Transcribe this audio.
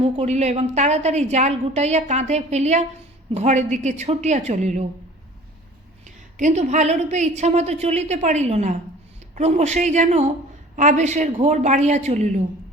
করিল এবং তাড়াতাড়ি জাল গুটাইয়া কাঁধে ফেলিয়া ঘরের দিকে ছুটিয়া চলিল। কিন্তু ভালোরূপে ইচ্ছামতো চলিতে পারিল না। ক্রমশই যেন আবেশের ঘোর বাড়িয়া চলিল।